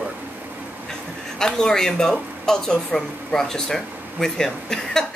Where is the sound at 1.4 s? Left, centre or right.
Centre.